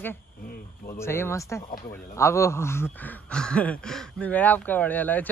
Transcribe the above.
सही है, मस्त है। अब नहीं, आपका बढ़िया लगा।